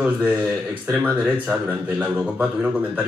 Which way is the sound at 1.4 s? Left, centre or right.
Centre.